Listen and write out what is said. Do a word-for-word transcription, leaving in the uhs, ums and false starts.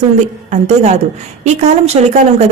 అంతేకాదు, ఈ కాలం చలికాలం కదా.